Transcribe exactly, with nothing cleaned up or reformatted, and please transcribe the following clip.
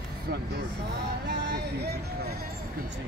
Front door to the fourteen feet tall. You couldn't see.